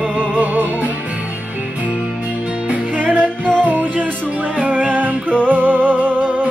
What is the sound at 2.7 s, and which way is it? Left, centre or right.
Music, right.